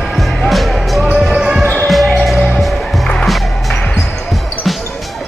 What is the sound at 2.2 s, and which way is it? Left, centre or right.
Music, centre.